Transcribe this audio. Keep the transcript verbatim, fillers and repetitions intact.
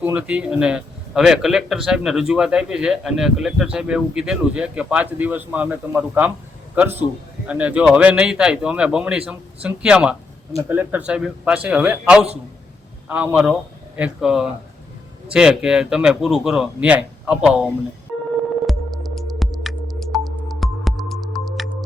નથી અને હવે કલેક્ટર સાહેબને રજૂઆત આપી છે અને કલેક્ટર સાહેબે એવું કીધેલું છે કે પાંચ દિવસમાં અમે તમારું કામ કરશું અને જો હવે નહીં થાય તો અમે બમણી સં- સંખ્યામાં અમે કલેક્ટર સાહેબ પાસે હવે આવશું. આ અમારો એક અ, છે કે તમે પૂરું કરો, ન્યાય અપાવો અમને.